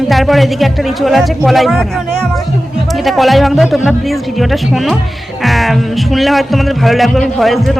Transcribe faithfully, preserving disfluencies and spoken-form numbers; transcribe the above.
তারপর এদিকে একটা রিচুয়াল আছে কলাই ভাঙা। এটা কলাই ভাঙতে হয়, তোমরা প্লিজ ভিডিওটা শোনো, শুনলে হয়তো তোমাদের ভালো লাগবে। আমি ভয়েস দিয়ে।